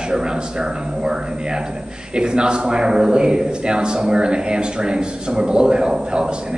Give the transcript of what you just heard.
Around the sternum or in the abdomen. If it's not spinal related, if it's down somewhere in the hamstrings, somewhere below the pelvis in